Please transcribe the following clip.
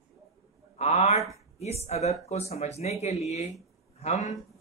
8 इस अदद को समझने के लिए हम।